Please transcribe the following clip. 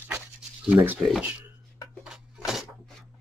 Next page.